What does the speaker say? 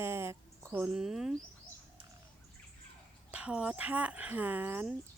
กขน ทอทหาร